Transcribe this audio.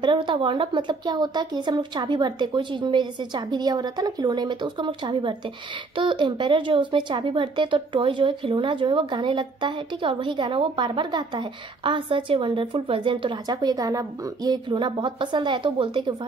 होता है wound up मतलब क्या होता है कि जैसे हम लोग चाबी भरते हैं कोई चीज़ में, जैसे चाबी दिया हो रहा था ना खिलौने में, तो उसको हम लोग चाबी भरते हैं, तो एम्पेरर जो है उसमें चाबी भरते हैं तो टॉय जो है, खिलौना जो है वो गाने लगता है, ठीक है, और वही गाना वो बार बार गाता है। Ah such a wonderful present, तो राजा को ये गाना, ये खिलौना बहुत पसंद आया, तो बोलते कि वाह।